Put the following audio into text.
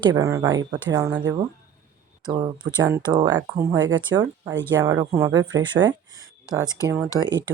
এবার আমরা বাড়ির পথে রওনা দেবো। তো পুচান তো এক ঘুম হয়ে গেছে ওর, বাড়ি গিয়ে আবারও ঘুমাবে ফ্রেশ হয়ে। তো আজকের মতো এইটুকু।